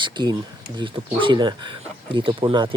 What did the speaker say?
Skin. Dito po sila, dito po natin.